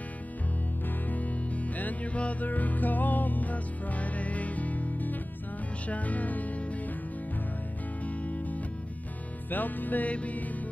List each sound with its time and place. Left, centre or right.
1.1 s music: left
9.5 s music: left
10.1 s music: left